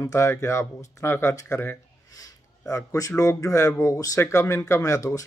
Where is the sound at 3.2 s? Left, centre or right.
Left.